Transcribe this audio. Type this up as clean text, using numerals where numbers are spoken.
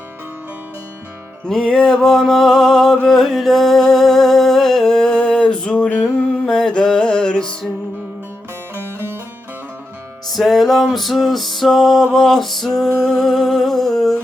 Niye bana böyle zulüm edersin? Selamsız sabahsız.